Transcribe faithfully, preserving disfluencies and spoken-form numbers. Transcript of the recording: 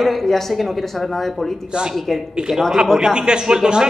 Ya sé que no quieres saber nada de política Sí. y que, y que no te importa. Política es sueldo.